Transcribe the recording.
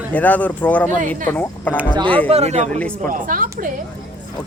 ஏதாவது ஒரு ப்ரோக்ராமாக மீட் பண்ணுவோம். அப்போ நாங்கள் வந்து வீடியோ ரிலீஸ் பண்ணுறோம். சாப்பிடு.